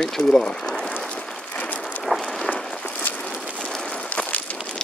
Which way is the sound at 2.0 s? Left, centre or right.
Centre.